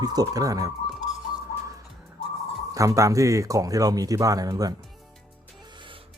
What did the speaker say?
พริกสดก็ได้นะครับ ทำตามที่ของที่เรามีที่บ้านนะเพื่อนๆ